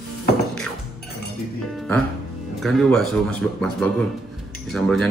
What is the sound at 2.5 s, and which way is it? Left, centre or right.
Speech, centre.